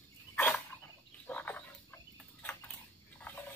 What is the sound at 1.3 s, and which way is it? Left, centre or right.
Frog, centre.